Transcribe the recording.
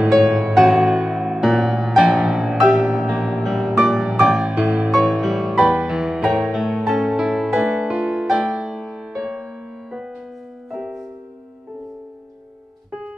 (no speech)